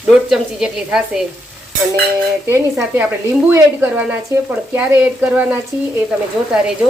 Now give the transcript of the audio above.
1.5 ચમચી જેટલી થશે. અને તેની સાથે આપણે લીંબુ એડ કરવાના છે, પણ ક્યારે એડ કરવાના છે એ તમે જોતા રહેજો.